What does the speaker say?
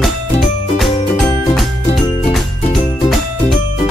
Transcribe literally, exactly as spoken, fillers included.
(no speech)